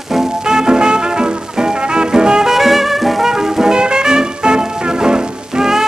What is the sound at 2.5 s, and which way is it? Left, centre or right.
Music, centre.